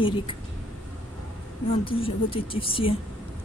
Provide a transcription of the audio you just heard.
Америк. Надо же, вот эти все.